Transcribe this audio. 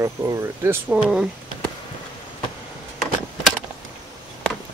Up over at this one.